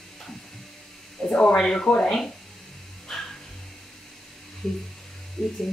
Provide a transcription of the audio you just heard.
Is it already recording? She's eating.